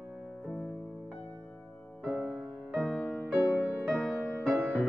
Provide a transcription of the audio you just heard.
(no speech)